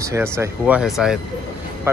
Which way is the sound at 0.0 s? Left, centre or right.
Centre.